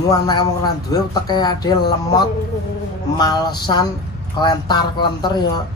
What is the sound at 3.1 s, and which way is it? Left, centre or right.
Speech, centre.